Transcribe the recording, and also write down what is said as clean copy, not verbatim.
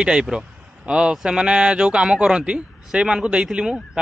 ଟାଇପ୍ର ସେମାନେ ଯେଉଁ କାମ କରନ୍ତି, ସେଇମାନଙ୍କୁ ଦେଇଥିଲି ମୁଁ।